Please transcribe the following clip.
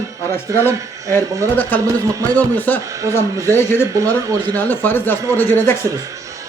Araştıralım. Eğer bunlara da kalbiniz mutmain olmuyorsa o zaman müzeye gidip bunların orijinalini, Farizasını orada göreceksiniz.